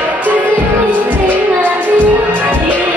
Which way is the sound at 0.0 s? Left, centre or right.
Right.